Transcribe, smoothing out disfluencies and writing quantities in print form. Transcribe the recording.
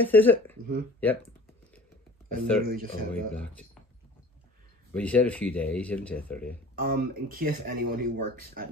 Is it? Mm-hmm. Yep. I literally just said that. Blocked. Well, you said a few days, you didn't say 30th. In case anyone who works at